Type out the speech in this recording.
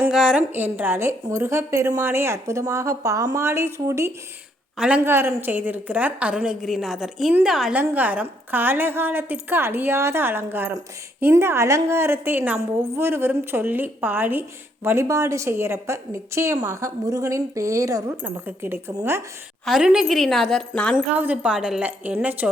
அலங்காரம் என்றாலே முருகப்பெருமானை அற்புதமாக பாமாலை சூடி அலங்காரம் செய்திருக்கிறார் அருணகிரிநாதர். இந்த அலங்காரம் காலகாலத்திற்கு அழியாத அலங்காரம். இந்த அலங்காரத்தை நாம் ஒவ்வொருவரும் சொல்லி பாடி வழிபாடு செய்யறப்ப நிச்சயமாக முருகனின் பேரருள் நமக்கு கிடைக்குங்க. அருணகிரிநாதர் நான்காவது பாடல்ல என்ன